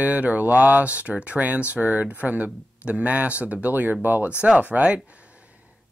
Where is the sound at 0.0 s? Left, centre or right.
Right.